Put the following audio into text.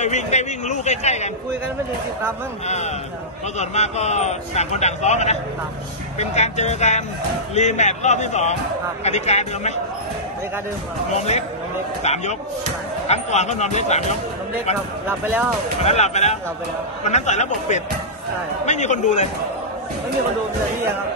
วิ่งได้วิ่งลูกใกล้ๆกัน คุยกันไม่ถึง10 คำมั้ง ก็ส่วนมากก็ต่างคนต่างซ้อมนะ ครับ เป็นการเจอกัน rematch รอบที่สอง ครับ กติกาเดิมไหม กติกาเดิมครับ นวมเล็ก นวมเล็ก 3 ยกครั้งก่อนก็นวมเล็ก3 ยก นวมเล็กครับหลับไปแล้ว วันนั้นหลับไปแล้ว หลับไปแล้ว วันนั้นต่อยระบบปิด ใช่ ไม่มีคนดูเลย ไม่มีคนดูมีแต่พี่ครับ